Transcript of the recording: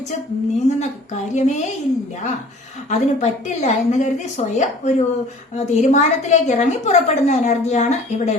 നീങ്ങുന്ന കാര്യമേ ഇല്ല, അതിന് പറ്റില്ല എന്ന് കരുതി സ്വയം ഒരു തീരുമാനത്തിലേക്ക് ഇറങ്ങി പുറപ്പെടുന്ന എനർജിയാണ് ഇവിടെ.